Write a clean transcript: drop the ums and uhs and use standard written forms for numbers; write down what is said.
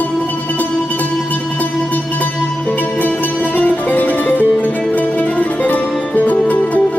(no speech)